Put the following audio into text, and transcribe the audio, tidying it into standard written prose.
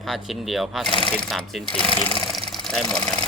ผ้าชิ้นเดียวผ้า2ชิ้น3ชิ้น4ชิ้นได้หมดนะค